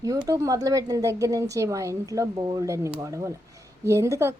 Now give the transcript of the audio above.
YouTube మొదలుపెట్టిన దగ్గర నుంచి మా ఇంట్లో బోల్డన్ని గొడవలు. ఎందుకు?